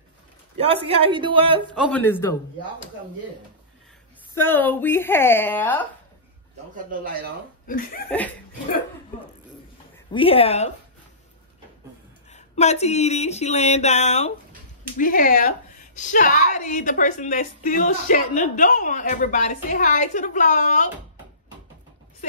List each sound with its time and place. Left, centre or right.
0.6 s a woman's voice: right
1.7 s a man's voice: centre
4.4 s a woman's voice: centre
7.6 s speech: left
10.1 s a woman's voice: left
12.3 s a woman's voice: left